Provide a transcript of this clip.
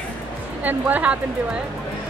And what happened to it?